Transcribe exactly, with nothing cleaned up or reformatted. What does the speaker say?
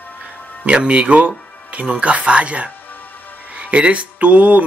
Mi amigo que nunca falla. Eres tú.